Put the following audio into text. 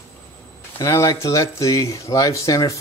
And I like to let the LiveCenter